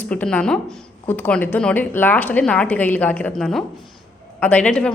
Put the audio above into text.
ಬಿಟ್ಟು ನಾನು ಕೂತ್ಕೊಂಡಿದ್ದು ನೋಡಿ. ಲಾಸ್ಟಲ್ಲಿ ನಾಟಿಗ ಇಲ್ಲಿಗೆ ಹಾಕಿರೋದು ನಾನು. ಅದು ಐಡೆಂಟಿಫೈ.